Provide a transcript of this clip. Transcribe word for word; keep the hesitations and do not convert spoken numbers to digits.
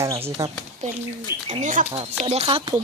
หน่อยสิครับ เป็นอันนี้ครับ ครับ สวัสดีครับผม